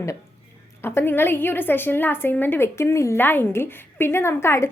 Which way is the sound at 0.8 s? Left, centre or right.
Left.